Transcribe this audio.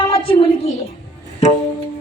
नावाची मुलगी आहे.